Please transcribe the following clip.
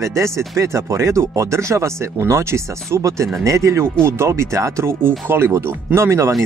95. po redu održava se u noći sa subote na nedjelju u Dolby Teatru u Hollywoodu. Nominovani